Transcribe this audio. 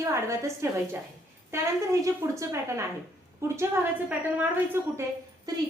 आडव्यातच ठेवायचे आहे. त्यानंतर हे जे पुढचं पॅटर्न आहे, पुढच्या भागाचं पॅटर्न वाढवायचं कुठे, तर.